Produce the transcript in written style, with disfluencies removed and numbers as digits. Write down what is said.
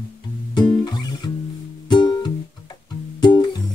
(no speech)